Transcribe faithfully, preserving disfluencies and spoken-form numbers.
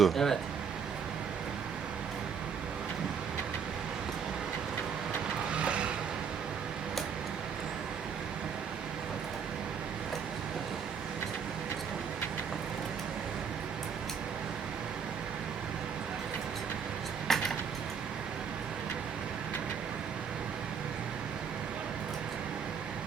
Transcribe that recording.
Evet.